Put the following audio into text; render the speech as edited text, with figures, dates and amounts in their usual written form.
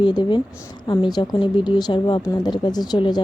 দেবেন। আমি যখনই ভিডিও ছাড়বো আপনাদের কাছে চলে যাবে।